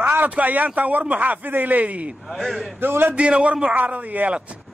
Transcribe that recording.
Mucaaradku ayaantan war muxaafiday leeyihiin, dawladdiina war mucaarada yeelatay.